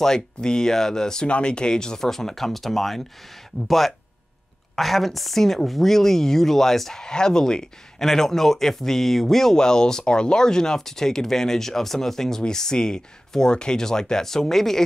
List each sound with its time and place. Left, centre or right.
0.0 s a woman's voice: centre
1.2 s a woman's voice: left; by 14.8 s centre